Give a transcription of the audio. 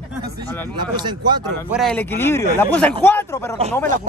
La puse en 4. Fuera del equilibrio. La puse en 4, pero no me la.